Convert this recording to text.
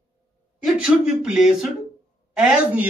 It should be placed as near